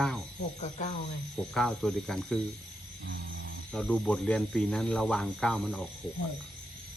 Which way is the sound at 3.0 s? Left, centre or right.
Right.